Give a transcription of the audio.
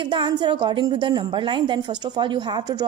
Give the answer according to the number line. Then first of all you have to draw